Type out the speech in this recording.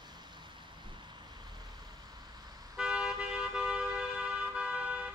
(no speech)